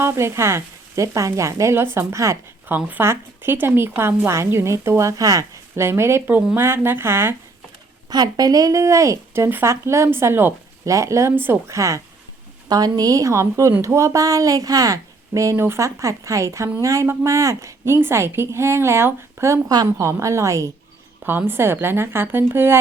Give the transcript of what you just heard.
อบเลยค่ะ เจ๊ปานอยากได้รสสัมผัสของฟักที่จะมีความหวานอยู่ในตัวค่ะ เลยไม่ได้ปรุงมากนะคะ ผัดไปเรื่อยๆ จนฟักเริ่มสลบและเริ่มสุกค่ะ ตอนนี้หอมกลุ่นทั่วบ้านเลยค่ะ เมนูฟักผัดไข่ทำง่ายมากๆ ยิ่งใส่พริกแห้งแล้วเพิ่มความหอมอร่อย พร้อมเสิร์ฟแล้วนะคะเพื่อนๆ